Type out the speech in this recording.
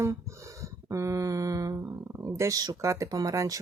Десь шукати помаранчевий.